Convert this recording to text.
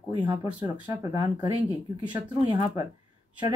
यहाँ पर सुरक्षा प्रदान करेंगे, क्योंकि शत्रु यहाँ पर।